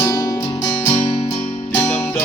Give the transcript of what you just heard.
ko. Dinamdam.